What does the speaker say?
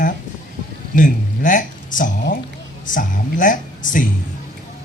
ครับ1และ2 3และ4